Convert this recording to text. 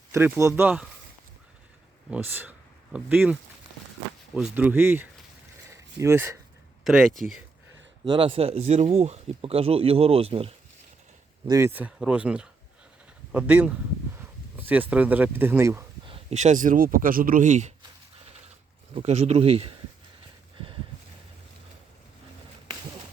Три плода. Ось один, ось другий і ось третій. Зараз я зірву і покажу його розмір. Дивіться, розмір. Один, з цієї сторони навіть підгнив. І зараз зірву, покажу другий. Покажу другий.